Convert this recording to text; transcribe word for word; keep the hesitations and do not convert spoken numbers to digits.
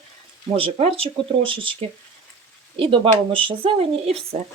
Може, перчику трошечки. І додамо ще зелені, і все.